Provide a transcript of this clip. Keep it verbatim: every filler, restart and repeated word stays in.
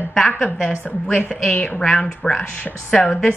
Back of this with a round brush. So this